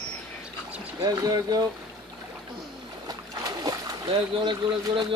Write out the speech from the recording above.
Let's go, let's go. Let's go, let's go, let's go, let's go.